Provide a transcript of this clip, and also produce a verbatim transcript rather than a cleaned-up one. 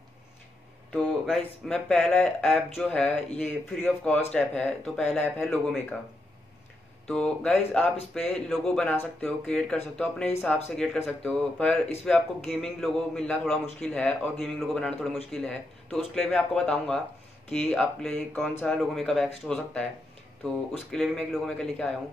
तो गाइस मैं पहला ऐप जो है ये free of cost app है। तो पहला ऐप है लोगो मेकर। तो गाइज आप इस पर लोगो बना सकते हो, क्रिएट कर सकते हो, अपने हिसाब से क्रिएट कर सकते हो। पर इस पर आपको गेमिंग लोगो मिलना थोड़ा मुश्किल है और गेमिंग लोगो बनाना थोड़ा मुश्किल है। तो उसके लिए मैं आपको बताऊंगा कि आपके लिए कौन सा लोगो मेकर बेस्ट हो सकता है। तो उसके लिए भी मैं एक लोगो मेकर लेके आया हूँ।